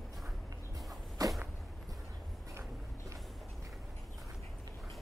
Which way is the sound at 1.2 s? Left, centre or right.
Right.